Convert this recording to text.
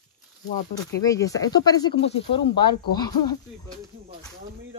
Wow, pero qué belleza. Esto parece como si fuera un barco. Sí, parece un barco. Ah, mira.